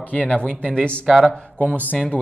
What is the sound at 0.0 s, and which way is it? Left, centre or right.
Speech, left.